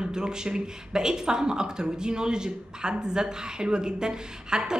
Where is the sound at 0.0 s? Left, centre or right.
Right.